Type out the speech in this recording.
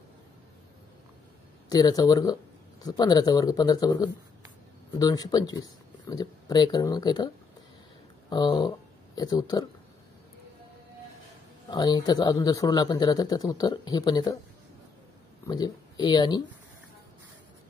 13चा वर्ग, 15चा वर्ग, 15चा वर्ग 225, म्हणजे पर्याय क्रमांक इथं याचं उत्तर. आणि त्याचं अजून जर सोडवलं आपण त्याला तर त्याचं उत्तर हे पण येतं, म्हणजे ए आणि.